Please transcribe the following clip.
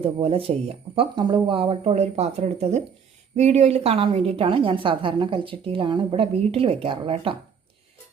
ഇതുപോലെ ചെയ്യുക. അപ്പം നമ്മൾ വാവട്ടമുള്ളൊരു പാത്രം എടുത്തത് വീഡിയോയിൽ കാണാൻ വേണ്ടിയിട്ടാണ്. ഞാൻ സാധാരണ കൽച്ചട്ടിയിലാണ് ഇവിടെ വീട്ടിൽ വെക്കാറുള്ളത് കേട്ടോ.